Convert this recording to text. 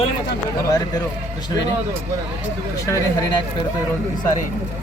నా భార్య పేరు కృష్ణవేణి హరినాయక్ పేరుతో ఈరోజు ఈసారి.